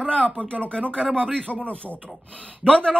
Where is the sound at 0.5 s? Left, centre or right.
Left.